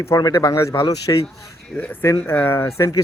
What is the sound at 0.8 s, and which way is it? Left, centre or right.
Speech, left.